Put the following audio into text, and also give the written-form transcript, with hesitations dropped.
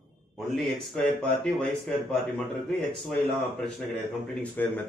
Only x square part, y square part மட்டும் இருக்கு. X ஒய்லாம் பிரச்சனை கிடையாது. Completing square.